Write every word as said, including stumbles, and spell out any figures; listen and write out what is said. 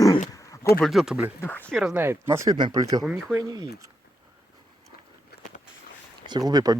Куда полетел-то, блядь? Да хер знает. На свет, наверное, полетел. Он нихуя не видит. Все голубей.